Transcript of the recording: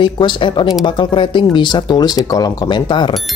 Request add-on yang bakal rating bisa tulis di kolom komentar.